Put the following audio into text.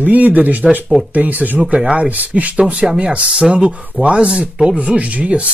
Líderes das potências nucleares estão se ameaçando quase todos os dias.